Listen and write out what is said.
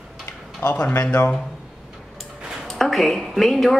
Open main door. Okay, main door.